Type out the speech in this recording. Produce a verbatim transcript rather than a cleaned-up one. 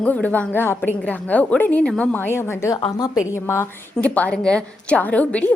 விடுவாங்க அப்படிங்கிறாங்க. உடனே நம்ம மாயா வந்து, ஆமா பெரியம்மா, இங்க பாருங்க, சாரு விடிய.